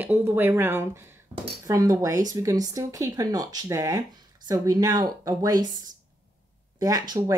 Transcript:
All the way around from the waist. We're going to still keep a notch there. So we now a waist, the actual waist.